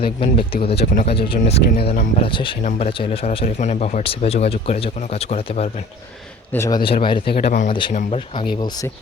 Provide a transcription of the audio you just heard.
দেখবেন। ব্যক্তিগত যে কোনো কাজের জন্য স্ক্রিনে যে নাম্বার আছে সেই নাম্বারে চাইলে সরাসরি ফোনে বা হোয়াটসঅ্যাপে যোগাযোগ করে যে কোনো কাজ করাতে পারবেন। দেশে বা দেশের বাইরে থেকে। এটা বাংলাদেশি নাম্বার, আগেই বলছি।